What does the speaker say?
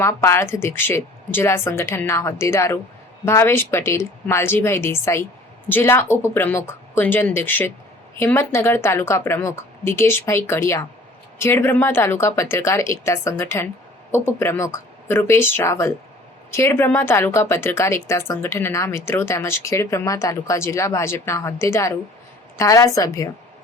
પાર્થ દીક્ષિત, જિલ્લા સંગઠનના હોદ્દેદારો ભાવેશ પટેલ, માલજીભાઈ દેસાઈ, જિલ્લા ઉપપ્રમુખ કુંજન દીક્ષિત, હિંમતનગર તાલુકા પ્રમુખ દિગેશભાઈ કડિયા, ખેડબ્રહ્મા તાલુકા પત્રકાર એકતા સંગઠન ઉપપ્રમુખ રૂપેશ રાવલ, ખેડબ્રહ્મા તાલુકા પત્રકાર એકતા સંગઠનના મિત્રો તેમજ ખેડબ્રહ્મા તાલુકા જિલ્લા ભાજપના હોદ્દેદારો, ધારાસભ્ય.